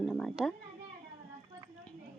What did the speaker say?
అన్నమాట.